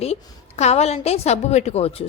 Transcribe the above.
కావాలంటే సబ్బు పెట్టుకోవచ్చు.